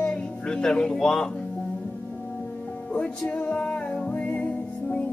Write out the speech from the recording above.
Le talon droit.